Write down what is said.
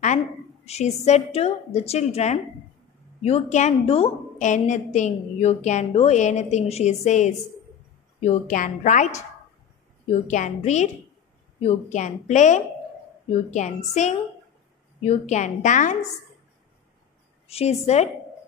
And she said to the children, you can do anything, you can do anything, she says. You can write, you can read, you can play, you can sing, you can dance. She said.